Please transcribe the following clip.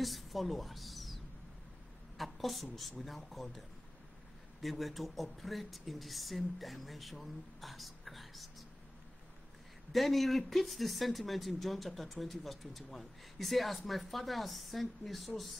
His followers, apostles we now call them, they were to operate in the same dimension as Christ. Then he repeats the sentiment in John chapter 20, verse 21. He said, "As my Father has sent me, so